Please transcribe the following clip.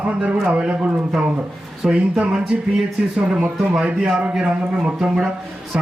అందరు కూడా అవైలబుల్ ఉంటా ఉన్నారు. సో ఇంత మంచి పిహెచ్సిస్ అంటే మొత్తం వైద్య ఆరోగ్య రంగమే మొత్తం కూడా.